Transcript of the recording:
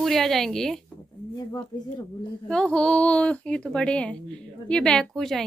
पूरे आ जाएंगे। ओहो ये तो बड़े हैं, ये बैक हो जाएंगे।